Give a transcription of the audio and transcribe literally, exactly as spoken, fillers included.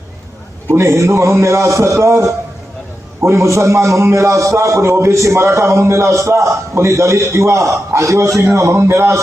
कोणी हिंदू म्हणून मेला असता तर, कोणी मुसलमान म्हणून मेला असता, कोणी ओबीसी मराठा म्हणून मेला असता, कोणी दलित किंवा आदिवासी म्हणून मेला असता.